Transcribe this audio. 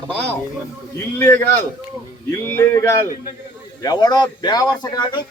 Illegal, illegal. ఎవడో బేవర్స కాదు.